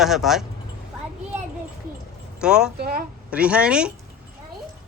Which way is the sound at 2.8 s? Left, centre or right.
Right.